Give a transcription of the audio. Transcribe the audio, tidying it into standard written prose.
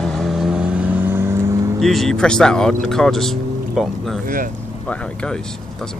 Usually you press that hard and the car just bottom. No. Yeah. Right how it goes. Doesn't.